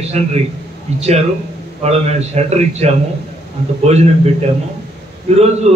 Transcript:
Machinery ఇచ్చారు, వాళ్ళ మేము షెల్టర్ ఇచ్చాము, అంత భోజనం పెట్టాము. ఈరోజు.